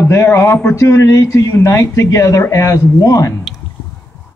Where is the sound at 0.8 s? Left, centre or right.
Left.